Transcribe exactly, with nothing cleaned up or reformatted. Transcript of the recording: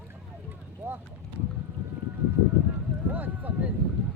บ่ บ่สิสอบเลย.